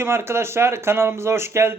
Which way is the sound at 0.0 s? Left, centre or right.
Right.